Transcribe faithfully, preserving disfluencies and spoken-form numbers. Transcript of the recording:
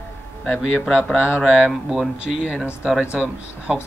ដែលវាប្រើប្រាស់ RAM បួន G ហើយនិង storage.